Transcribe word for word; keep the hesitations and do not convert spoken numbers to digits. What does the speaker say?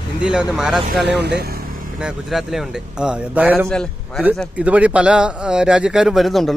ഇന്ത്യയിലെ വന്ന് മഹാരാഷ്ട്രയിലെ ഉണ്ട്, പിന്നെ ഗുജറാത്തിലെ ഉണ്ട്. ആ, എന്തായാലും മഹാരാഷ്ട്രയിലെ- ഇത് ഇതുവഴി പല ആ, രാജ്യക്കാരും വരുന്നുണ്ടല്ലോ.